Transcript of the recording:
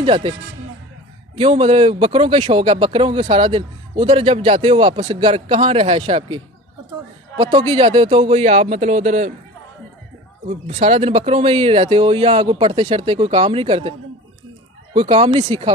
जाते क्यों? मतलब बकरों का शौक है, बकरों के सारा दिन उधर जब जाते हो वापस घर, कहाँ रहाइश है आपकी? पत्तोकी जाते हो तो कोई आप मतलब उधर सारा दिन बकरों में ही रहते हो या कोई पढ़ते शढ़ते कोई काम नहीं करते, कोई काम नहीं सीखा?